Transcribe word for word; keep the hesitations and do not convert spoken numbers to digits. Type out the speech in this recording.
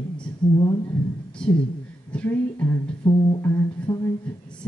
One, two, three, and four, and five, six.